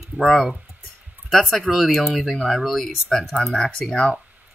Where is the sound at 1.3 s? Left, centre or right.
Centre.